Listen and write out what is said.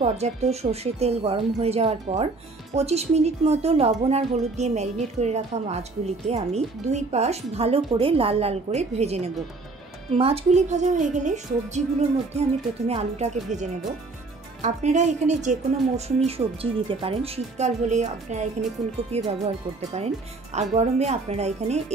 পর্যাপ্ত সর্ষের তেল গরম হয়ে যাওয়ার পর 25 মিনিট মতো লবণ আর হলুদ দিয়ে ম্যারিনেট করে রাখা মাছগুলিকে আমি দুই পাশ ভালো করে লাল লাল করে ভেজে নেব। মাছগুলি ভাজা হয়ে গেলে সবজিগুলোর মধ্যে আমি প্রথমে আলুটাকে ভেজে নেব। আপনারা এখানে যে কোনো মৌসুমি সবজি দিতে পারেন। শীতকাল হলে আপনারা এখানে ফুলকপিও ব্যবহার করতে পারেন, আর গরমে আপনারা এখানে